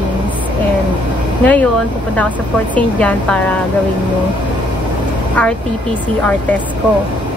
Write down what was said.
And ngayon, pupunta ako sa Fort St. John para gawin yung RT-PCR test ko.